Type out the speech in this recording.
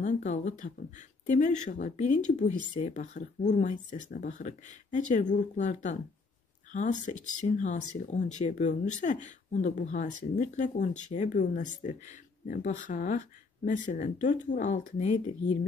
Qalığı tapın. Deməli uşaqlar, birinci bu hissəyə baxırıq, vurma hissəsinə baxırıq. Əgər vuruqlardan hansısa ikisinin hasili 12-yə bölünürsə, onda bu hasil mütləq 12-yə bölünəsidir. Baxaq, məsələn, 4 vur 6 nə edir?